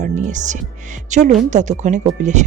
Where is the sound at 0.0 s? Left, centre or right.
Right.